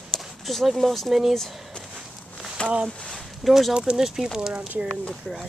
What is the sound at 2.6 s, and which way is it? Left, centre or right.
Speech, left.